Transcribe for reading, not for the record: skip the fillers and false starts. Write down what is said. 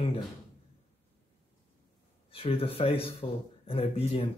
Kingdom through the faithful and obedient